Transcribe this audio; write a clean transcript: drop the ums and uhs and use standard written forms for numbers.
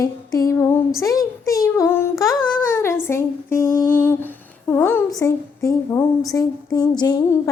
శక్తి ఓం శక్తి ఓంకార శక్తి, ఓం శక్తి ఓం శక్తి జై.